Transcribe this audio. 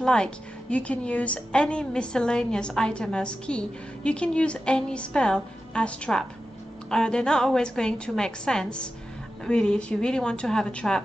Like you can use any miscellaneous item as key, you can use any spell as trap. They're not always going to make sense, really, if you really want to have a trap.